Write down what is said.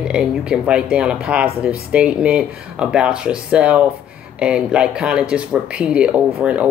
And you can write down a positive statement about yourself and like kind of just repeat it over and